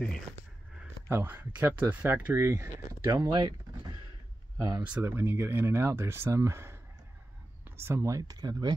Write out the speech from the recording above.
Oh, I kept the factory dome light so that when you get in and out, there's some light to guide the way.